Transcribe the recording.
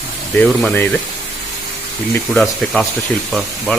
ದೇವ್ರ ಮನೆ ಇದೆ. ಇಲ್ಲಿ ಕೂಡ ಅಷ್ಟೇ ಕಾಷ್ಟಶಿಲ್ಪ ಬಹಳ.